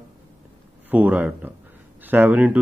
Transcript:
4 iota. 7 into